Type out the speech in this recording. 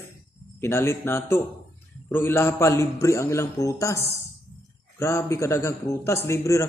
Pinalit nato. Pero ilaha pa libre ang ilang prutas. Grabe kadaghang prutas, libre ra.